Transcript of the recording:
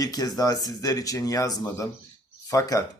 Bir kez daha sizler için yazmadım. Fakat